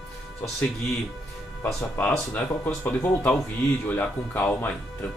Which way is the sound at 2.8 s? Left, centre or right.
Left.